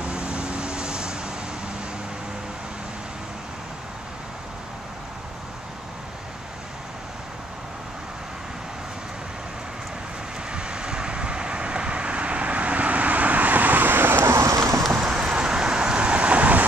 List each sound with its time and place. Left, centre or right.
0.0 s vehicle: centre
10.5 s vehicle: centre; by 14.4 s right
14.4 s horse: right
15.0 s vehicle: centre